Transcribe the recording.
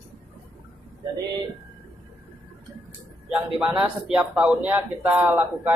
Jadi yang dimana setiap tahunnya kita lakukan.